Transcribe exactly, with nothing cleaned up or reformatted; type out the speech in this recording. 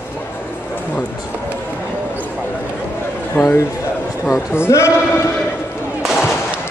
What? Five starters.